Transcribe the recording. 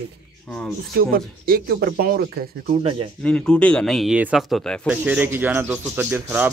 हाँ, उसके ऊपर एक के ऊपर पाँव रखा है, इसने टूट ना जाए। नहीं नहीं, टूटेगा नहीं, ये सख्त होता है। शेरे की जो है ना दोस्तों तबीयत ख़राब।